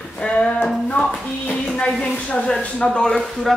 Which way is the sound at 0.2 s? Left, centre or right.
Centre.